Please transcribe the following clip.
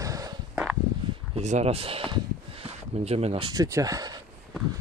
I zaraz będziemy na szczycie.